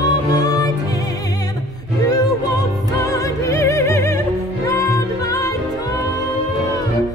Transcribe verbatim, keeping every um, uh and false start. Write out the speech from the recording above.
Find him, you won't find him round my door.